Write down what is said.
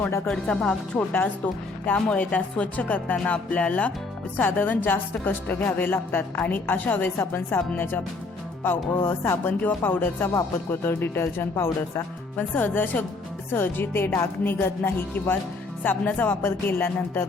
तोंडाकडचा भाग छोटा असतो, त्यामुळे त्या स्वच्छ करताना आपल्याला साधारण जास्त कष्ट घ्यावे लागतात आणि अशा वेळेस आपण साबण किंवा पावडरचा वापर करतो, डिटर्जंट पावडरचा. पण सहजासहजी ते डाग निघत नाही किंवा साबणाचा वापर केल्यानंतर.